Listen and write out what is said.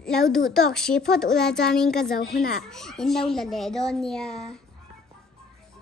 Lo duh tawk hrih phawt ula chuanin ka zo hunah in lo la leh dawn nia.